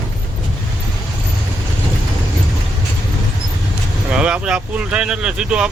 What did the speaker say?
હવે આપણે આ પુલ થાય ને એટલે સીધો.